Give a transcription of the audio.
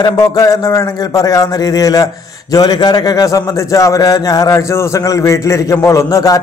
നേരം പോക്ക് എന്ന് വേണമെങ്കിൽ പറയാവുന്ന രീതിയിൽ ജോലിക്കാരൊക്കെ സംബന്ധിച്ച് അവർ ഞായറാഴ്ച ദിവസങ്ങളിൽ വീട്ടിലിരിക്കുമ്പോൾ ഒന്ന്.